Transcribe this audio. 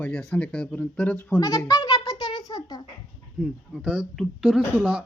पाहिजे संध्याकाळपर्यंत तरच फोन माझं 15 पत्रच होतं. आता तू तरच तुला.